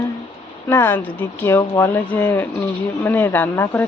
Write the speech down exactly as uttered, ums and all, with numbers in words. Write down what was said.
না, যদি কেউ বলে যে নিজে মানে রান্না করে।